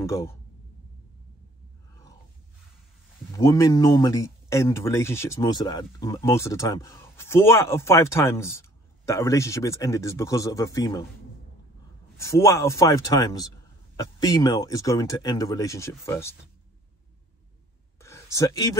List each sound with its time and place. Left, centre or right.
0.0 s speech: centre
3.3 s speech: centre
12.2 s speech: centre
17.9 s a sound: centre